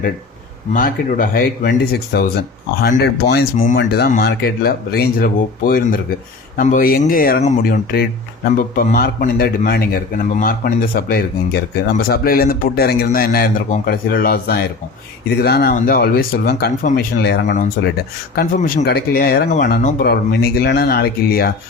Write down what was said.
மார்க்கெட்டோட high 26,000, 100 points movement தான் மார்க்கெட்டில் ரேஞ்சில் போயிருந்திருக்கு. நம்ம எங்கே இறங்க முடியும் ட்ரேட்? நம்ம இப்போ மார்க் பண்ணியிருந்தா டிமாண்ட் இங்கே இருக்குது, நம்ம மார்க் பண்ணியிருந்த சப்ளை இருக்குது இங்கே இருக்குது. நம்ம சப்ளைலேருந்து புட்டு இறங்கியிருந்தா என்ன இருந்திருக்கும்? கடைசியில் லாஸ் தான் இருக்கும். இதுக்கு தான் நான் வந்து ஆல்வேஸ் சொல்வேன், கன்ஃபர்மேஷனில் இறங்கணும்னு சொல்லிட்டு. கன்ஃபர்மேஷன் கிடைக்கலையா இறங்க வேணாம், நோ ப்ராப்ளம். இன்னைக்கு இல்லைன்னா நாளைக்கு இல்லையா?